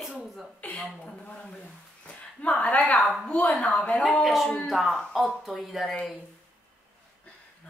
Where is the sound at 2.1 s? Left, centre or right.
Left.